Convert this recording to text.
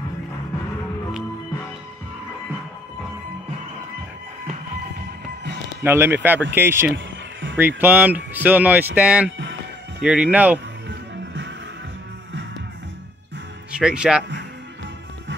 No Limit Fabrication, replumbed, solenoid stand. You already know. Straight shot.